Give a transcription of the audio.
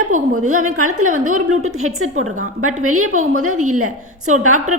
போகும்போது அவன் கழுத்துல வந்து ஒரு ப்ளூடூத் ஹெட்செட் போட்டிருக்கான். பட் வெளியே போகும்போது அது இல்லை. So doctor.